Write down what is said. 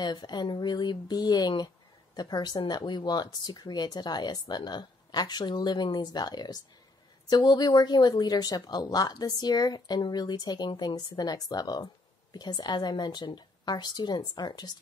And really being the person that we want to create at IS Letna, actually living these values. So we'll be working with leadership a lot this year and really taking things to the next level. Because as I mentioned, our students aren't just